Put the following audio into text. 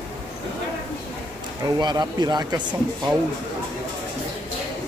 É o Arapiraca, São Paulo.